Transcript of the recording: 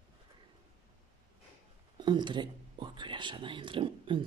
Între ochiuri, așa, da, intrăm.